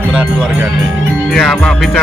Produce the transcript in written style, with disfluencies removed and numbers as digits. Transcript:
Keluarganya. Ya, Pak Peter.